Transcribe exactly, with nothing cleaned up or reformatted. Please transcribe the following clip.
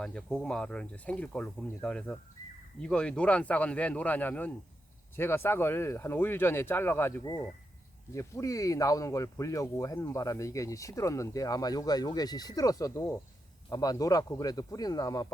이제 고구마를 이제 생길 걸로 봅니다. 그래서 이거 노란 싹은 왜 노라냐면 제가 싹을 한 오 일 전에 잘라 가지고 이제 뿌리 나오는 걸 보려고 했는 바람에 이게 이제 시들었는데, 아마 요가 요게 시들었어도 아마 노랗고 그래도 뿌리는 아마.